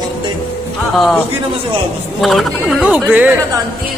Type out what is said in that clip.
Lugi naman si Whamos. Oh, lugi. Talaga, until.